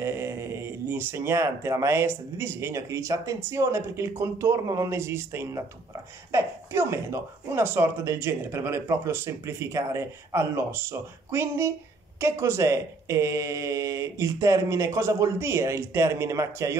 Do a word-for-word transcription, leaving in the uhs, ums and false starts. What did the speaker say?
Eh, l'insegnante, la maestra di disegno che dice attenzione perché il contorno non esiste in natura. Beh, più o meno una sorta del genere, per voler proprio semplificare all'osso. Quindi, che cos'è eh, il termine, cosa vuol dire il termine macchiaiolo?